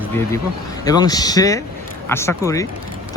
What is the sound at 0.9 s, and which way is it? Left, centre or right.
Speech, centre.